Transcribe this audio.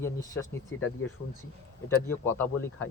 নিঃশ্বাস নিচ্ছি, এটা দিয়ে শুনছি, এটা দিয়ে কথা বলি, খাই।